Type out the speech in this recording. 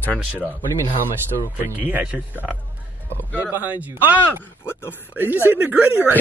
Turn the shit off. What do you mean, how am I still recording? Tricky, I should stop. Oh. Look behind you. What the he's hitting the gritty right